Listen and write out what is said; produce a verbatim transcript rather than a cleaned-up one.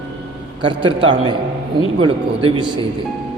கர்த்தர் தாமே உங்களுக்கு உதவி செய்து.